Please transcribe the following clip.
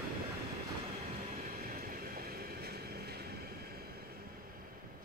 (no speech)